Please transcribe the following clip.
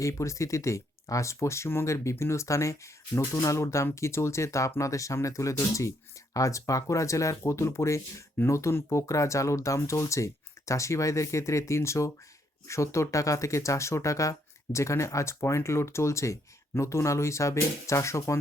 এই পরিস্থিতিতে আজ পশ্চিমবঙ্গের বিভিন্ন স্থানে নতুন আলুর দাম কী চলছে তা আপনাদের সামনে তুলে ধরছি। আজ বাঁকুড়া জেলার কোতুলপুরে নতুন পোখরাজ আলুর দাম চলছে চাষি ভাইদের ক্ষেত্রে 370 টাকা থেকে 400 টাকা, যেখানে আজ পয়েন্ট লোড চলছে নতুন আলু হিসাবে 450।